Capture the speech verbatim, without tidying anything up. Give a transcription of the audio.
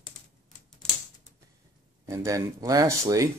And then lastly,